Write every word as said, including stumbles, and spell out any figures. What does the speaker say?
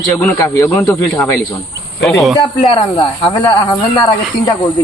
এগুলো কাফি, ওগুলো তো ফিল্ড হাফাইলিছন। তিনটা প্লেয়ার আনলা, হাফেলা হাফেলার আগে তিনটা গোল।